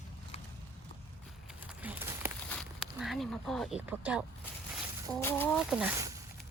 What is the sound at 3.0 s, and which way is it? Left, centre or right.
Speech, centre.